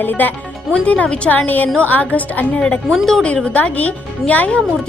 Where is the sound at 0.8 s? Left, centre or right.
Left.